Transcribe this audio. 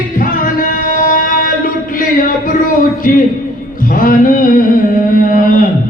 Khan लुटली अब्रूची Khan.